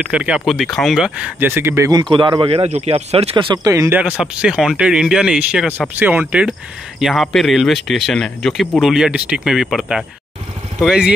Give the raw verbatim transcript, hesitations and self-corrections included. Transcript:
करके आपको दिखाऊंगा, जैसे कि बेगुनकोदर वगैरह, जो कि आप सर्च कर सकते हो। इंडिया का सबसे हॉन्टेड, इंडिया ने एशिया का सबसे हॉन्टेड यहाँ पे रेलवे स्टेशन है, जो कि पुरुलिया डिस्ट्रिक्ट में भी पड़ता है। तो गाइज़ ये।